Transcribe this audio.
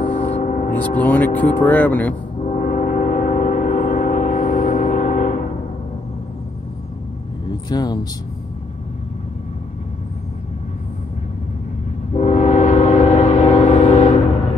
He's blowing at Cooper Avenue. Here he comes.